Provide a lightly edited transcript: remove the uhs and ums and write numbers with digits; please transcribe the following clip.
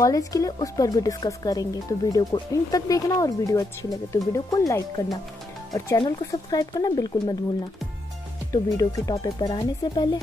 College के लिए, उस पर भी डिस्कस करेंगे। तो वीडियो को एंड तक देखना और वीडियो अच्छी लगे तो वीडियो को लाइक करना और चैनल को सब्सक्राइब करना बिल्कुल मत भूलना। तो वीडियो के टॉपिक पर आने से पहले।